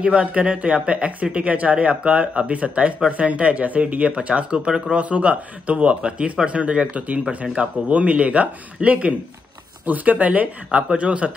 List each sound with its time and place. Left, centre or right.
0.0 s speech: right